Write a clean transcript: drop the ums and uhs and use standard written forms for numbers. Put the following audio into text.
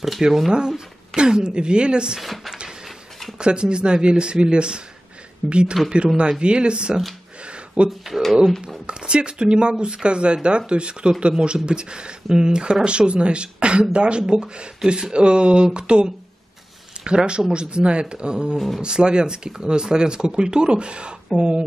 Про Перуна, Велес. Кстати, не знаю, Велес, Велес, битва Перуна, Велеса. Вот к тексту не могу сказать, да, то есть кто-то, может быть, хорошо знаешь, Дажбог, то есть кто хорошо, может, знает славянскую культуру,